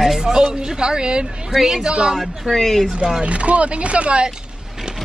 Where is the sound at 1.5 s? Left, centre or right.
Centre.